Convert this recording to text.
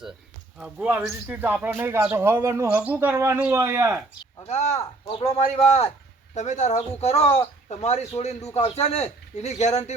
હગું આવી રીતે તો આપણે નહીં ગાતો, હોવાનું હગું કરવાનું હોય યાર. અગા, હોભળો મારી વાત. તમે તાર હગું કરો, તમારી છોડીને દુઃખ આવશે ને એની ગેરંટી.